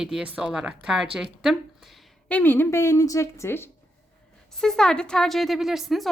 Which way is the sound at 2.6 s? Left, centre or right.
Left.